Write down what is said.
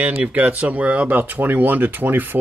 And you've got somewhere about 21 to 24